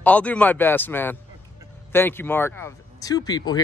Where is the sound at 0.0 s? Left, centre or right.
Centre.